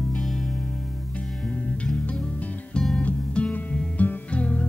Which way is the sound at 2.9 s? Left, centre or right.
Centre.